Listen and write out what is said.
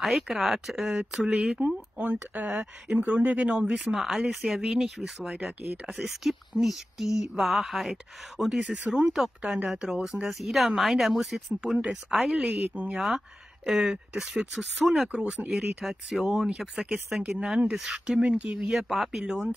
Ei grad zu legen und im Grunde genommen wissen wir alle sehr wenig, wie es weitergeht. Also es gibt nicht die Wahrheit. Und dieses Rumdoktern da draußen, dass jeder meint, er muss jetzt ein buntes Ei legen, ja, das führt zu so einer großen Irritation. Ich habe es ja gestern genannt, das Stimmengewirr Babylons.